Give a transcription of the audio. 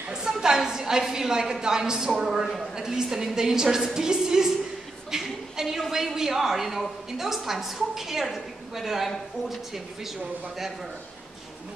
Sometimes I feel like a dinosaur or at least an endangered species. And in a way we are, in those times, who cared whether I'm auditive, visual, whatever.